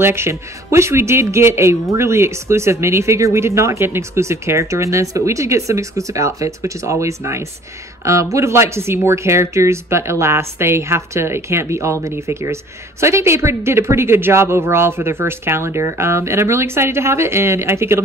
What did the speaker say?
Collection. Wish we did get a really exclusive minifigure. We did not get an exclusive character in this, but we did get some exclusive outfits, which is always nice. Would have liked to see more characters, but alas, they have to, it can't be all minifigures. So I think they did a pretty good job overall for their first calendar, and I'm really excited to have it, and I think it'll